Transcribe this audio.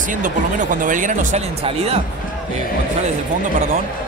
Haciendo por lo menos cuando Belgrano sale en salida, cuando sale desde el fondo, perdón.